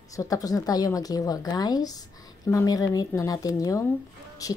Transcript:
So tapos na tayo maghiwa, guys. Imamarinate na natin yung